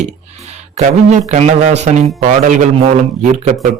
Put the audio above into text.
கவிஞர் கண்ணதாசனின் பாடல்கள் மூலம் ஈர்க்கப்பட்டு.